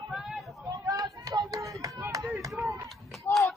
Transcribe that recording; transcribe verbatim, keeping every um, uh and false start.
Let's go, guys. Let's go, D. Come on.